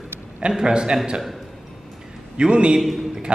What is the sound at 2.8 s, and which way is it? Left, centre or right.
Speech, centre.